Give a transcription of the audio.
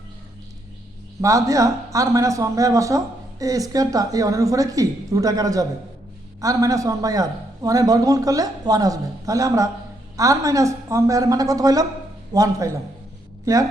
বাদ দিয়া r minus one by r বসাও। এই স্কোয়ারটা এই ওয়ানের উপরে কি রুট আকারে যাবে। R minus one by r, ওয়ানের বর্গমূল করলে ওয়ান আসবে। তাহলে আমরা r minus one by r মানে কত পাইলাম? ওয়ান পাইলাম। ক্লিয়ার?